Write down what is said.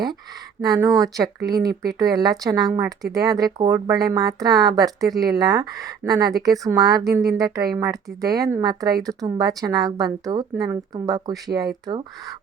ನಾನು ಚಕ್ಕುಲಿ, ನಿಪ್ಪಟ್ಟು ಎಲ್ಲ ಚೆನ್ನಾಗಿ ಮಾಡ್ತಿದ್ದೆ, ಆದರೆ ಕೋಡ್ಬಳೆ ಮಾತ್ರ ಬರ್ತಿರಲಿಲ್ಲ. ನಾನು ಅದಕ್ಕೆ ಸುಮಾರು ದಿನದಿಂದ ಟ್ರೈ ಮಾಡ್ತಿದ್ದೆ, ಮಾತ್ರ ಇದು ತುಂಬ ಚೆನ್ನಾಗಿ ಬಂತು. ನನಗೆ ತುಂಬ ಖುಷಿಯಾಯಿತು.